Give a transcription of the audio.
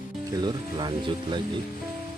Oke lur, lanjut lagi.